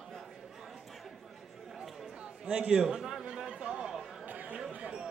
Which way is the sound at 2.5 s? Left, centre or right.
Centre.